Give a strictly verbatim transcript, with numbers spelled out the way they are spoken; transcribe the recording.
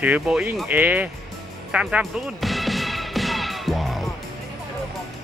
ชื่อ Boeing A สามสามศูนย์ Wow.